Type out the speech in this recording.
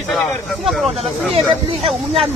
Suma brother la, su ñëwee ba li xew mu ñaan.